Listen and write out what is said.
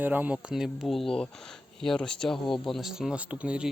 Рамок не було. Я розтягував, бо на наступний рік.